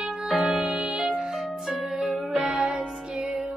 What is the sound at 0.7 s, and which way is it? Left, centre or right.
Music, right.